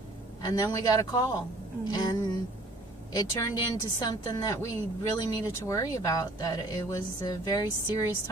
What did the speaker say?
And then we got a call, and it turned into something that we really needed to worry about, that it was a very serious